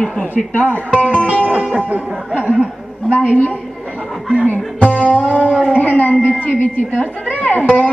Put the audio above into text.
ಸಿಟ್ಟ. ಬಾ ಇಲ್ಲಿ, ನಾನ್ ಬಿಚ್ಚಿ ಬಿಚ್ಚಿ ತೋರ್ಸಿದ್ರೆ.